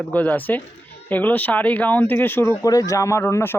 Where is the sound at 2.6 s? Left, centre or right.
Left.